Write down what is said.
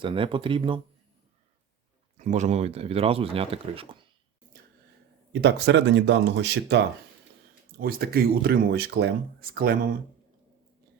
Це не потрібно. Можемо відразу зняти кришку. І так, всередині даного щита ось такий утримувач клем з клемами.